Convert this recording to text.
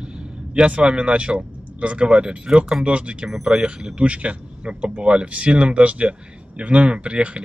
Я с вами начал разговаривать в легком дождике, мы проехали тучки, мы побывали в сильном дожде и вновь мы приехали.